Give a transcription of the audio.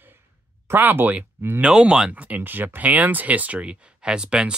Probably no month in Japan's history has been